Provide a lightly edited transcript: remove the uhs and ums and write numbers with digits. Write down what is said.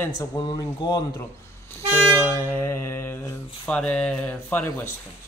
Con un incontro, fare questo.